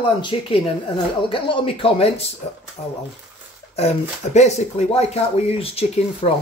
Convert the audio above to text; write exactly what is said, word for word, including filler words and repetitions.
Chicken, and, and I'll get a lot of my comments. I'll, I'll, um, basically, why can't we use chicken from